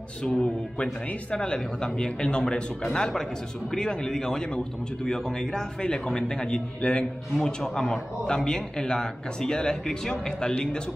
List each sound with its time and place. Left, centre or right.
0.2 s a man's voice: centre